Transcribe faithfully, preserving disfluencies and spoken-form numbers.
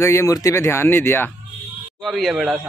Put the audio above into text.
तो ये मूर्ति पे ध्यान नहीं दिया। वो भी है बड़ा सा।